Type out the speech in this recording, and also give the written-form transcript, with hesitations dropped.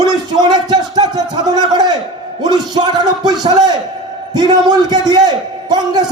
অনেক চেষ্টা সাধনা করে 1998 সালে তৃণমূলকে দিয়ে কংগ্রেস।